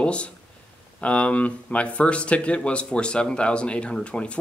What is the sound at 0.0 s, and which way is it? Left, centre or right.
Speech, centre.